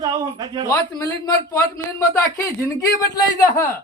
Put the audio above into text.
આવું હંગાત હેડો. 5 મિનિટમાં, 5 મિનિટમાં તો આખી જિંદગી બદલાઈ જશે.